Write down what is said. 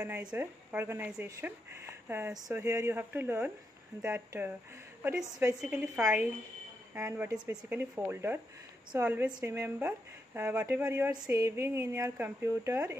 Organization. So here you have to learn that what is basically file and what is basically folder. So always remember, whatever you are saving in your computer.